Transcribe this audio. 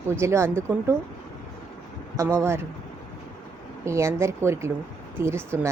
పూజలు అందుకుంటూ అమ్మవారు మీ అందరి కోరికలు తీరుస్తున్నారు.